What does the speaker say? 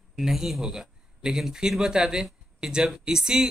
नहीं होगा। लेकिन फिर बता दें कि जब इसी